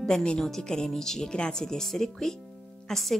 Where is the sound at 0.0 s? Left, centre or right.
Centre.